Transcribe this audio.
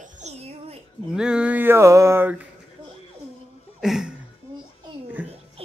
New York.